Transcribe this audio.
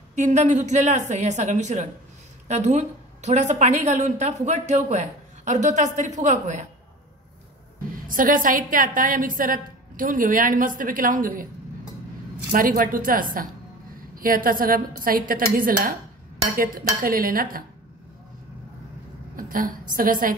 तीनदा मी धुतलेला असं या सगळं मिश्रण, त्या धुवून थोडासा पाणी घालून त्या फुगत ठेवूया, अर्धो तास तरी फुगाकूया. सगळं साहित्य आता या मिक्सरात ठेवून घेऊया आणि मस्तपैकी लावून घेऊया. बारीक वाटूचा असा हे आता सगळं साहित्य आता भिजला, वाटेत दाखवलेलं आहे ना. आता आता सगळं साहित्य.